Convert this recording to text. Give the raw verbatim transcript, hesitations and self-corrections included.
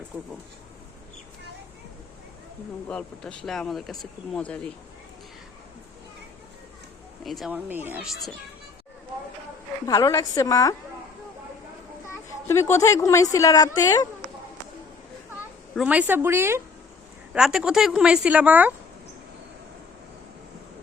করবো। গল্পটা আসলে আমাদের কাছে খুব মজারই। এই যে আমার মেয়ে আসছে। ভালো লাগছে মা? তুমি কোথায় ঘুমাইছিলা রাতে? রুমাইসা বুড়ি, রাতে কোথায় ঘুমাইছিলা মা?